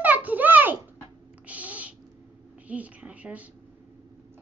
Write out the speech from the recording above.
That today! Shh. Jeez, Cassius.